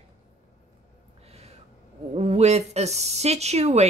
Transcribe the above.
With a situation.